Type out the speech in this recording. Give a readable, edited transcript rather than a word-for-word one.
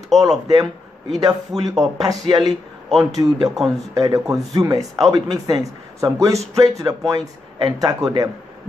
all of them, either fully or partially, onto the consumers. I hope it makes sense. So I'm going straight to the point and tackle them.